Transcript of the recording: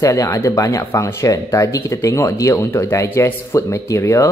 Sel yang ada banyak function. Tadi kita tengok dia untuk digest food material.